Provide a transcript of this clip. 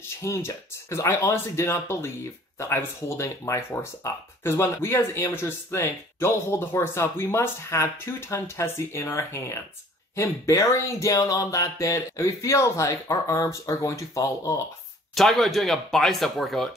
Change it. Because I honestly did not believe that I was holding my horse up. Because when we as amateurs think, don't hold the horse up, we must have 2-ton Tessie in our hands. Him bearing down on that bit, and we feel like our arms are going to fall off. Talk about doing a bicep workout.